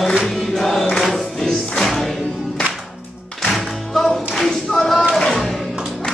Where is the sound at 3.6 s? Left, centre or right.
Centre.